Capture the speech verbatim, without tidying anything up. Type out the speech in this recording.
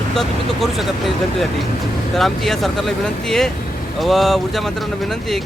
सुद्धा तुम्ही तो करू शकत नाही जनतेसाठी. तर आमची या सरकारला विनंती आहे व ऊर्जा मंत्र्यांना विनंती आहे.